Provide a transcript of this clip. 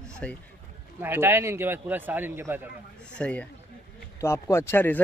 सही। मैं हटाया नहीं इनके पास, पूरा साल इनके पास रखा। सही है। तो आपको अच्छा रिजल्ट।